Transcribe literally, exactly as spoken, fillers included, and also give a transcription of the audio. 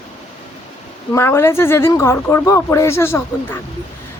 মা বলেছে যেদিন ঘর করবো ওপরে এসে তখন থাকবি।